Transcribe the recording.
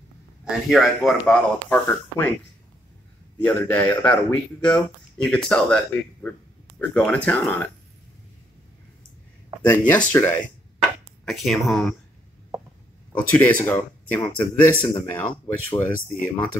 And here I bought a bottle of Parker Quink the other day, about a week ago. You could tell that we're going to town on it. Then yesterday, I came home, well, 2 days ago, came home to this in the mail, which was the